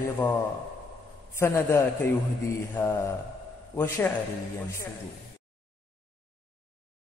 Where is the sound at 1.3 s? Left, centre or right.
Centre.